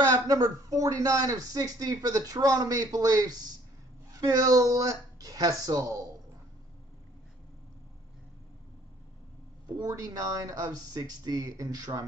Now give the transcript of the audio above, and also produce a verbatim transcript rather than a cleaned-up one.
Number forty-nine of sixty for the Toronto Maple Leafs, Phil Kessel. forty-nine of sixty in Shrine.